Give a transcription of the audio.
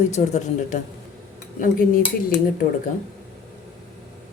ഒഴിച്ച് കൊടുത്തിട്ടുണ്ട് കേട്ടോ. നമുക്കിനി ഫില്ലിങ് ഇട്ട് കൊടുക്കാം.